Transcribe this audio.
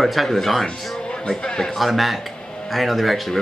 Tied to his arms, like automatic. I didn't know they were actually.